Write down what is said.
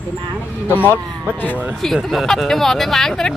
Tơ mót, bất chỉ. Chỉ tơ mót, tơ mót, tơ máng, tơ.